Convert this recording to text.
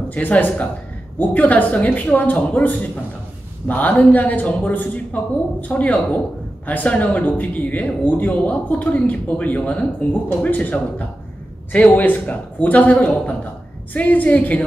제4의 습관, 목표 달성에 필요한 정보를 수집한다. 많은 양의 정보를 수집하고 처리하고 발산력을 높이기 위해 오디오와 포토리딩 기법을 이용하는 공부법을 제시하고 있다. 제5의 습관, 고자세로 영업한다. 세일즈의 개념.